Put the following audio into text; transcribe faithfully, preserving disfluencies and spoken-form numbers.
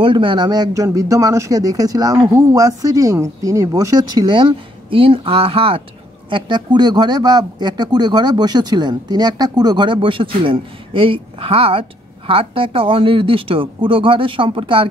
Old man, আমি একজন বৃদ্ধ মানুষকে দেখেছিলাম, হু ওয়াজ সিটিং, তিনি বসেছিলেন, ইন আ হাট, একটা কুড়ে ঘরে বা একটা কুড়ে ঘরে বসেছিলেন, তিনি একটা কুড়ে ঘরে বসেছিলেন। এই হাট, হাটটা একটা অনির্দিষ্ট, কুড়ো ঘরের সম্পর্কে আর।